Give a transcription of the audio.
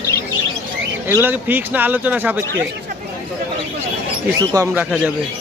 এগুলোকে ফিক্স না আলোচনা সাপেক্ষে? কিছু কম রাখা যাবে।